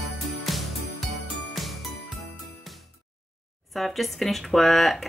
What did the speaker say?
So I've just finished work.